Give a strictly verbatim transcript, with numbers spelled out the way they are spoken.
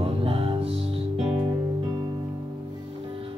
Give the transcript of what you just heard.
Last.